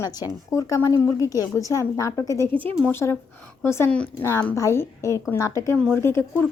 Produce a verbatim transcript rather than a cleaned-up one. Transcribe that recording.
শুনেছেন। কুরকা মানে মুরগিকে বুঝে। আমি নাটকে দেখেছি মোশাররফ হোসেন ভাই এরকম নাটকে মুরগিকে কুর।